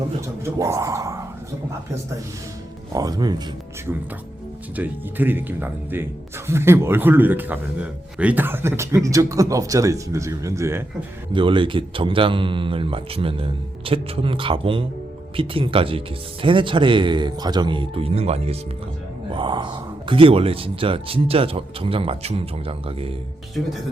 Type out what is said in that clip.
그럼요, 저는 무조건 와. 무조건 마피아 스타일이기 때문에. 아, 선배님 지금 딱 진짜 이태리 느낌 나는데 선배님 얼굴로 이렇게 가면은 웨이터 느낌이 조금 없지 않아 있습니다 지금 현재. 근데 원래 이렇게 정장을 맞추면은 채촌, 가봉, 피팅까지 이렇게 세네 차례 과정이 또 있는 거 아니겠습니까? 와, 그게 원래 진짜 진짜 정장 맞춤 정장 가게. 기존에 되던.